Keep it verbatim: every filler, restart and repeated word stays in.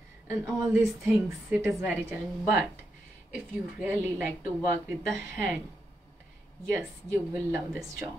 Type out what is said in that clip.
and all these things. It is very challenging, but if you really like to work with the hand, yes, you will love this job.